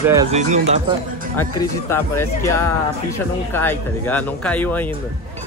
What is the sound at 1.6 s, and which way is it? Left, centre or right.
Speech, centre.